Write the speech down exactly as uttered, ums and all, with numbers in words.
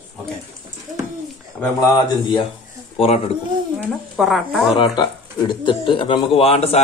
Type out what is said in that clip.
Okay, അപ്പൊ നമ്മൾ ആദ്യം എന്ത് ചെയ്യാ, പൊറോട്ട എടുക്കും. അങ്ങനെ പൊറാട്ട പൊറോട്ട എടുത്തിട്ട് അപ്പൊ നമുക്ക് വേണ്ട.